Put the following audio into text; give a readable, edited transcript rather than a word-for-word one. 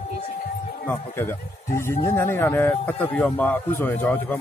နော်။ ဟုတ်ကဲ့ဗျ။ ဒီရေညစ်ညမ်းနေတာနဲ့ပတ်သက်ပြီးတော့မှ အခုဆိုရင် ကျွန်တော်တို့ဒီဘက်